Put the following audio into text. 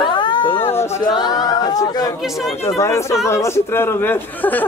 Гроші, чекай. Ти знаєш, що за гроші треба робити?